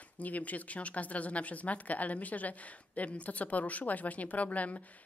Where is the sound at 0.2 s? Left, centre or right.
Left.